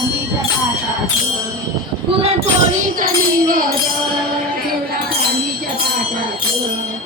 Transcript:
चांदीच्या ताटात. पुरणपोळीचा नैवेद्य ठेवला चांदीच्या ताटात.